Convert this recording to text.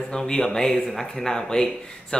It's gonna be amazing. I cannot wait. So.